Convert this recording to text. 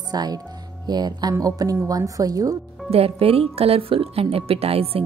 Side. Here I'm opening one for you. They are very colorful and appetizing.